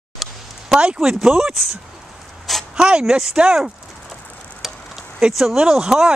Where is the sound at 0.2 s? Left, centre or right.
Centre.